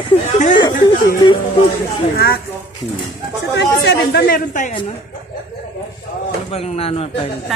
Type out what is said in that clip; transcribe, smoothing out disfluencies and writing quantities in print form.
Sa 27 ba meron tayo ano? Ano bang nano pa yun?